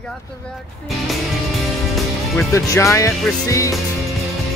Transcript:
Got the vaccine. With the giant receipt.